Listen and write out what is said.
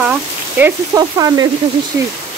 Esse sofá mesmo que a gente